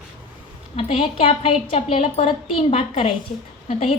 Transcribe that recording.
आता ह्या कॅप हाईटचे आपल्याला परत 3 भाग करायचे. आता हे.